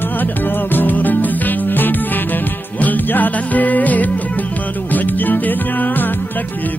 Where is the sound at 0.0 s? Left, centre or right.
Left.